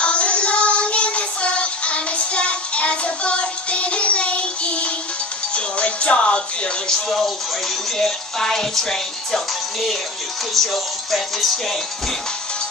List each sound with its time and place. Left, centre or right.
0.0 s music: left
7.1 s music: centre
8.0 s speech: centre
10.5 s music: centre